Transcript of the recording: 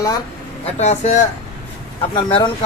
Colour, একটা আছে আপনার মেরুন।